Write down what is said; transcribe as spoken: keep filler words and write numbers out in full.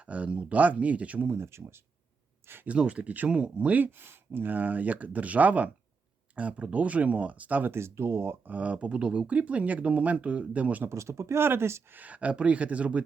Е, Ну да, вміють, а чому ми не вчимось? І знову ж таки, чому ми, е, як держава, е, продовжуємо ставитись до е, побудови укріплень як до моменту, де можна просто попіаритись, е, приїхати зробити.